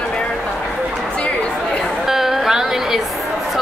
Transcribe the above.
America. Seriously. Ramen is so